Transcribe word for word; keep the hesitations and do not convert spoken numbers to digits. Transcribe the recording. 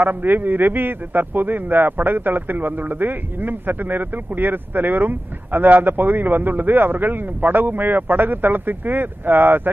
M ரெவி தற்போது இந்த படகு தளத்தில் வந்துள்ளது. இன்னும் சற்று நேரத்தில் குடியரசுத் தலைவரும் அந்த அந்த பகுதியில் வந்துள்ளது. அவர்கள் படகு படகு தளத்துக்கு.